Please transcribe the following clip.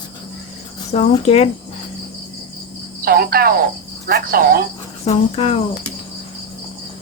27 29 หลักสอง 29